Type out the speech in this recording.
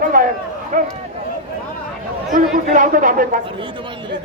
चल बाहेर, चल. तुझी कुस्ती लावतो थांब एक.